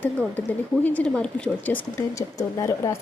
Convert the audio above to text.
ఉంటుందని, ఊహించిన మార్పులు చోటు చేసుకుంటాయని చెప్తూ ఉన్నారు. రాశి.